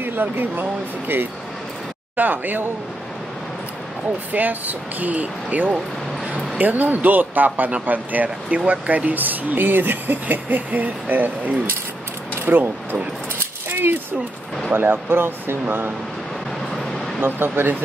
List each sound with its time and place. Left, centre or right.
0.0 s speech: right
4.3 s speech: right
12.4 s speech: right
13.7 s a sound: right
14.7 s speech: right
16.7 s vehicle: centre
17.2 s speech: right